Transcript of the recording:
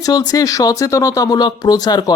চলছে সচেতনতামূলক প্রচার।